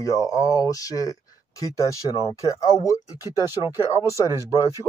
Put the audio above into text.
Your own shit. Keep that shit on care. I would keep that shit on care. I'm gonna say this, bro. If you